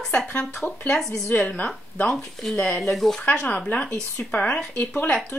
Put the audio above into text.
Ça prend trop de place visuellement, donc le gaufrage en blanc est super. Et pour la touche